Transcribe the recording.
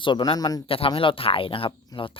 สดแบบนั้นมันจะทำให้เราถ่ายนะครับ เรา